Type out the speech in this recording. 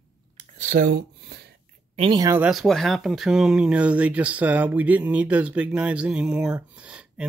So anyhow, that's what happened to them. You know, they just, we didn't need those big knives anymore. And